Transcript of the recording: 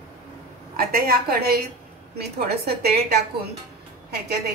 आता ह्या कढईत मी थोडंसं तेल टाकून ह्याच्यात.